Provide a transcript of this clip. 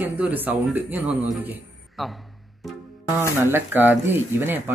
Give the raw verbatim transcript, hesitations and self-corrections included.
എന്തോ ഒരു സൗണ്ട്, നീ ഒന്ന് വന്ന് നോക്കിക്കേ. ആ ആ നല്ല കഥ ഇവനെ.